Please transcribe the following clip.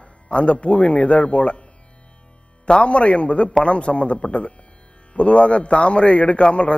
அந்த பூவின் இதழ் போல. தாமரை என்பது பணம் சம்பந்தப்பட்டது. பொதுவாக தாமரையை எடுக்காமல்